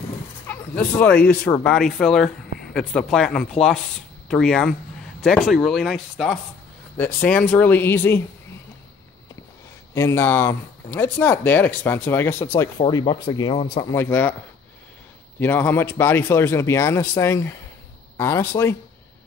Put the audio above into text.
This is what I use for body filler. It's the Platinum Plus 3M. It's actually really nice stuff. It sands really easy. And it's not that expensive. I guess it's like 40 bucks a gallon, something like that. You know how much body filler is going to be on this thing? Honestly,